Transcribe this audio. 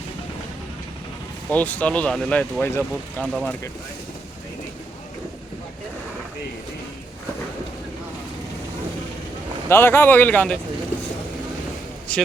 पाऊस चालू झालेला आहे वैजापूर कांदा मार्केट. दादा, का बघेल कांदे?